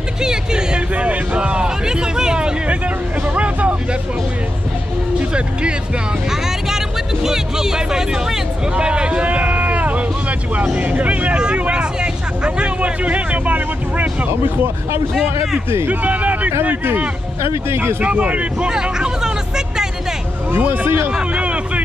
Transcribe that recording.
The Kia kids. So this a rental. Is it a rental? See, that's why we. She said the kids down here. I had got him with the Kia kids, so it's a rental. Yeah. We'll let you out there. We let you out. But we don't want you hitting nobody with the rental. I record everything. You better not be everything. Everything gets recorded. Look, I was on a sick day today. You want to see her?